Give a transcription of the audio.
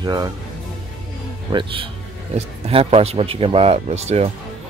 Jug, which is half price of what you can buy it, but still.